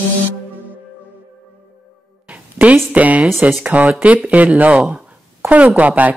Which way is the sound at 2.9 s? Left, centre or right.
Right.